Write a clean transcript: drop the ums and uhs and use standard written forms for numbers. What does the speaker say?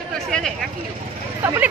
Seret kaki. Tak boleh.